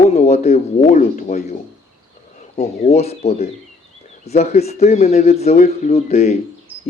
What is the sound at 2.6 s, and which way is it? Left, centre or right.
Speech, left.